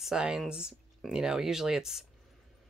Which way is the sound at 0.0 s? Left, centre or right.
Centre.